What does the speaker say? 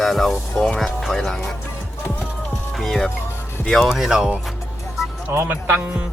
เราโค้งนะถอยหลังอะมีแบบเลี้ยวให้เรา อ๋อ มันตั้ง